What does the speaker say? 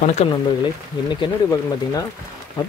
வணக்கம் நண்பர்களே, இன்றைக்கி என்ன வீடியோ பார்க்கணும்னு பார்த்தீங்கன்னா,